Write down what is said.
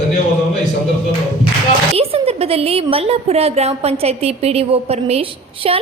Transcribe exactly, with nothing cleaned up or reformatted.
ಧನ್ಯವಾದವನ್ನು ಈ ಸಂದರ್ಭದಲ್ಲಿ ಈ ಸಂದರ್ಭದಲ್ಲಿ ಮಲ್ಲಾಪುರ ಗ್ರಾಮ ಪಂಚಾಯಿತಿ ಪಿಡಿಒ ಪರಮೇಶ್, ಶಾಲಾ.